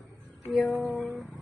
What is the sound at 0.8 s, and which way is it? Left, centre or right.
Speech, centre.